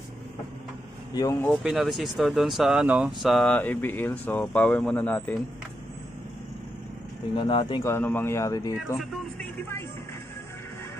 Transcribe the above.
Yung open na resistor doon sa ano, sa ABL. So power muna natin. Tingnan natin kung ano mangyari dito. Sa Doomsday Device!